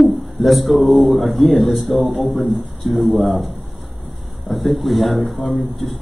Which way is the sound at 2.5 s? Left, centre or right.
Centre.